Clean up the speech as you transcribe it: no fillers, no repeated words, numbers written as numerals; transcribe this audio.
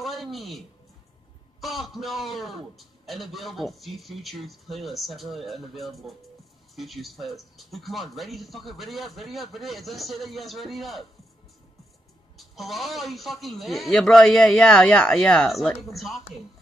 Letting me. Fuck no! Unavailable futures playlist. Separately unavailable futures playlist. Dude, come on, ready the fuck up, ready up, ready up, ready up. It doesn't say that you guys ready up. Hello? Are you fucking there? Yeah, bro, yeah. Like, even talking.